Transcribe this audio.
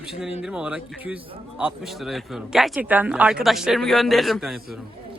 Takipçilerin indirim olarak 260 lira yapıyorum. Gerçekten arkadaşlarımı gönderirim. Gerçekten yapıyorum.